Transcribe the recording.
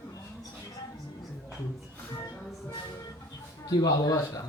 কি ভালোবাসা।